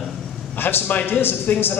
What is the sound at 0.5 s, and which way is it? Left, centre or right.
A man's voice, left.